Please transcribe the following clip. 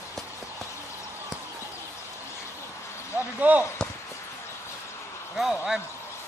Gabi, go! Bravo, ajmo.